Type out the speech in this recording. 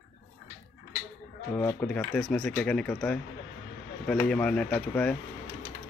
तो आपको दिखाते हैं इसमें से क्या क्या निकलता है। तो पहले ये हमारा नेट आ चुका है।